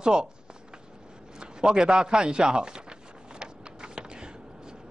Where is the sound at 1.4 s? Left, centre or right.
Centre.